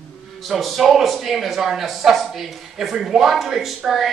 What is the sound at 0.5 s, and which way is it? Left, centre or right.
A man's voice, centre.